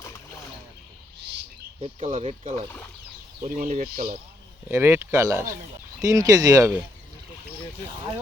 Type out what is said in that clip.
Red colour, red colour, Porimoni red colour. Red colour 3 KG হবে।